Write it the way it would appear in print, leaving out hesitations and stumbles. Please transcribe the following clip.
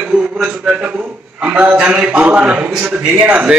Group, উপরে ছোট একটা গ্রুপ, আমরা যেন এই পাল্লাটা ভবিষ্যতে ভেঙে না যায়।